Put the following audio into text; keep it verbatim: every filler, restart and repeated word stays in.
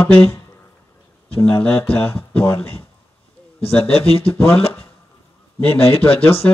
Tunaleta pole. Mister David, pole. Mi naitwa Joseph.